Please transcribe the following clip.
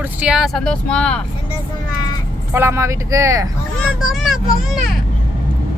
குடிச்சிட்டியா? சந்தோஷமா? சந்தோஷமா. போலாமா வீட்டுக்கு? பொம்மை பொம்மை.